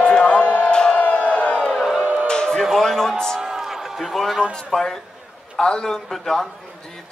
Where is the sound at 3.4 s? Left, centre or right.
Centre.